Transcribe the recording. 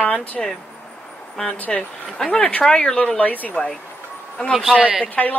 Mine too. Mine too. I'm going to try your little lazy way. I'm going to call it the Kayla.